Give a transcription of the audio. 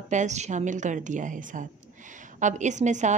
Paste शामिल कर दिया है साथ। अब इसमें साथ।